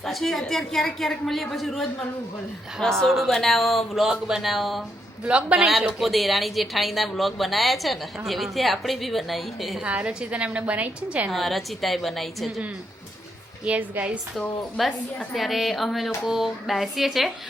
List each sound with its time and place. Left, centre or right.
0.0 s a woman's voice: centre
5.2 s a woman's voice: centre
6.0 s a woman's voice: centre
9.8 s a woman's voice: centre
11.3 s a woman's voice: centre
13.7 s a woman's voice: centre
14.8 s a woman's voice: centre